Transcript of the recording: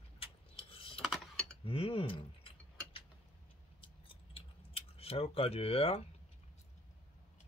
새우까지.